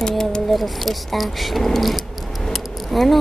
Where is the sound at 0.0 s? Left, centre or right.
Centre.